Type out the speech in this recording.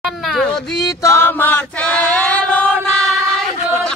যদি তোমার ছেলো নাই।